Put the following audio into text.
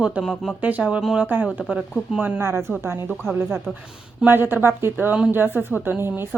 होतं. मग मग त्याच्यामुळं काय होतं, परत खूप मन नाराज होतं आणि दुखावलं जातं. माझ्या तर बाबतीत म्हणजे असंच होतं नेहमी.